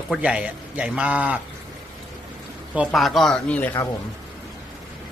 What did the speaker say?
โคตรใหญ่อะใหญ่มาก ตัวปลาก็นี่เลยครับผม